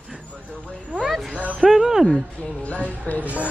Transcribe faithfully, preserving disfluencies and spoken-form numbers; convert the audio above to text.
What? Turn on.